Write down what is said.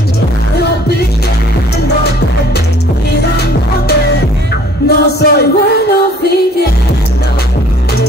Yo pidiéndote, cuidándote. No soy bueno fingiendo.